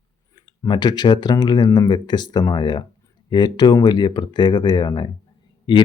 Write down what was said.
മറ്റു ക്ഷേത്രങ്ങളിൽ നിന്നും വ്യത്യസ്തമായ ഏറ്റവും വലിയ പ്രത്യേകതയാണ് ഈ.